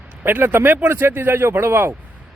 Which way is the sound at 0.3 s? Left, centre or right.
Right.